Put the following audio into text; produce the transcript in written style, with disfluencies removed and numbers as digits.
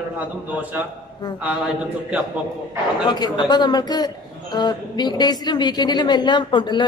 അതും ദോശ ഐറ്റംസ് ഒക്കെ അപ്പം. ഓക്കെ, അപ്പൊ നമ്മൾക്ക് വീക്ക് ഡേയ്സിലും വീക്കെൻഡിലും എല്ലാം ഉണ്ടല്ലോ.